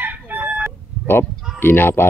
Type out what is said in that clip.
Hop, pinapa.